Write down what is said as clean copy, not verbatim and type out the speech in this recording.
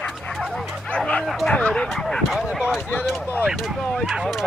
Boys, yeah, little boys.